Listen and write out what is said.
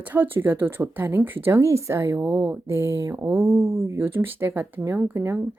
쳐 죽여도 좋다는 규정이 있어요. 네, 어우, 요즘 시대 같으면 그냥.